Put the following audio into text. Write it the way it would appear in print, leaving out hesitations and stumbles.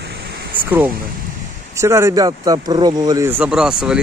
Скромно. Вчера ребята пробовали, забрасывали.